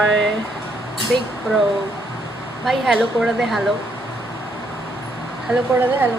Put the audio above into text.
Big bro. ভাই, hello করে দে, hello hello করে দে, হ্যালো।